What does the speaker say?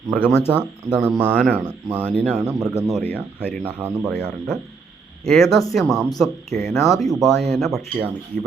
മൃഗം വെച്ചാൽ എന്താണ്? മാനാണ്. മാനിനാണ് മൃഗം എന്ന് പറയുക. ഹരിണഹ എന്നും പറയാറുണ്ട്. ഏതസ്യ മാംസം കേനാപി ഉപായേന ഭക്ഷ്യാമി.